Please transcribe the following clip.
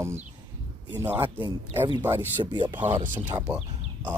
You know, I think everybody should be a part of some type of